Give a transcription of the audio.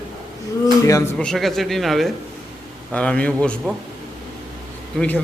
শ্রিয়াংশ বসে গেছে ডিনারে, আর আমিও বসবো। তুমি খেতে।